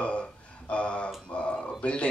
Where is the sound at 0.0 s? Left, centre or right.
Left.